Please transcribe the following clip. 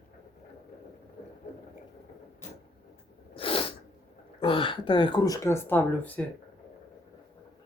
Это я кружки оставлю все.